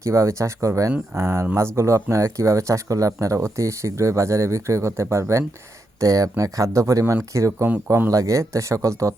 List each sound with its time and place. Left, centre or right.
0.0 s speech: right